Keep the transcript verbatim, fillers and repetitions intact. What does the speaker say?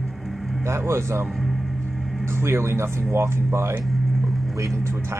That was, um, clearly nothing walking by, waiting to attack.